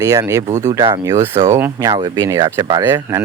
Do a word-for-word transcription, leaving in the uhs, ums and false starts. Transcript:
လေးကနေဗဟုသုတမျိုးစုံမျှဝေပေးနေတာဖြစ်ပါတယ်။